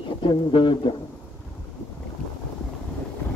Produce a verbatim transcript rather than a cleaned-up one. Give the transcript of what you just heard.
Lichtenberger.